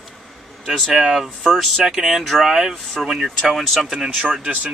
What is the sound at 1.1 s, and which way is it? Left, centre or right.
Speech, centre.